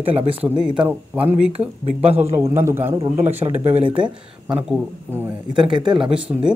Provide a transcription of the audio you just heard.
అయితే లభిస్తుంది. ఇతను 1 week big boss హౌస్లో ఉన్నందుకు గాను 2,70,000 అయితే మనకు ఇతనికైతే లభిస్తుంది.